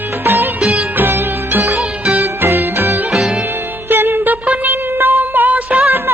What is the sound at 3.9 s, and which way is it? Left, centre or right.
Music, right.